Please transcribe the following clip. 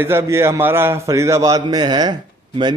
साहब ये हमारा फरीदाबाद में है।